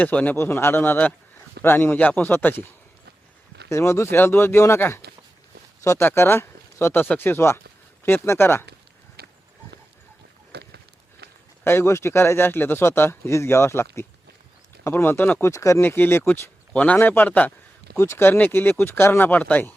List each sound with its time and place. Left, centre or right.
0.0 s speech: left
0.3 s speech: left
3.7 s speech: left
6.0 s speech: left
6.9 s speech: left
11.6 s speech: left
15.4 s speech: left
15.8 s speech: left
16.7 s a man's voice: centre
17.9 s speech: left